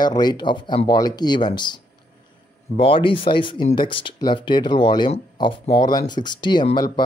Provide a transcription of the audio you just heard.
Rate of embolic events. Body size indexed left atrial volume of more than 60 ml per